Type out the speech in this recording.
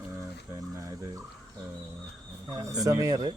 പിന്നെ ഇത് സമീർ.